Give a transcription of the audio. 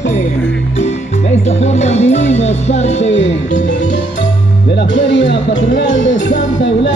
De esta forma vivimos parte de la Feria Patronal de Santa Eulalia.